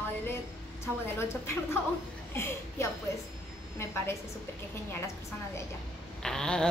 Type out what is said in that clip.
Chavo del Ocho, perdón. Ya pues, me parece súper que genial las personas de allá. Ah,